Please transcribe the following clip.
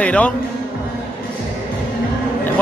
Girón.